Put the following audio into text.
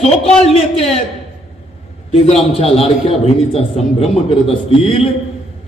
So-called नेते आहेत, ते जर आमच्या लाडक्या बहिणीचा संभ्रम करत असतील.